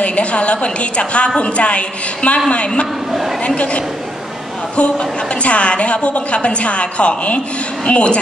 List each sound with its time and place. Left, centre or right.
0.0 s a woman's voice: left
3.1 s a woman's voice: centre
3.4 s a woman's voice: left